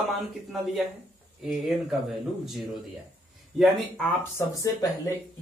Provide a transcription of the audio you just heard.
मान कितना दिया है, an का वैल्यू 0 दिया है। यानी आप सबसे पहले।